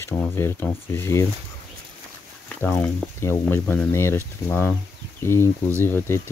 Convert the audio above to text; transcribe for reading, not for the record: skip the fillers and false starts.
Estão a ver, estão a fugir. Então tem algumas bananeiras por lá e inclusive até tem.